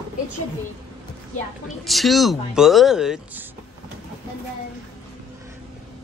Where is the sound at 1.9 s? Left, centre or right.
Centre.